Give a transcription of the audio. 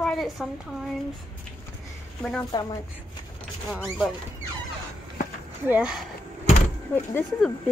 Ride it sometimes, but not that much. But yeah. Wait, this is a